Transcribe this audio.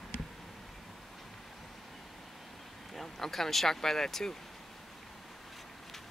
Yeah, I'm kind of shocked by that too.